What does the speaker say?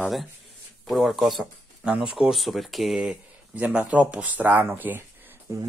Pure qualcosa l'anno scorso, perché mi sembra troppo strano che un